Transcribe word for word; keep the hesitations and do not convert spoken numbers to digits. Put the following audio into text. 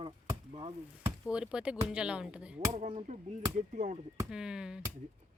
బాగా ఊరిపోతే గుంజలా ఉంటుంది. ఊరకుండా ఉంటే గుంజు గట్టిగా ఉంటుంది. ఉమ్. అది.